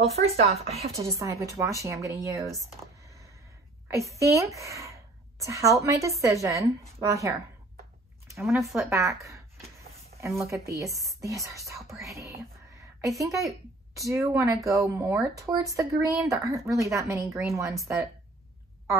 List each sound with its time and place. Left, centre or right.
0.0 s speech: right
1.2 s a woman's voice: centre
3.9 s a woman's voice: centre
8.4 s a woman's voice: centre